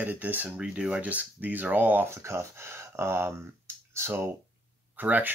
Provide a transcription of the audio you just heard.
Edit this and redo. These are all off the cuff. So correction.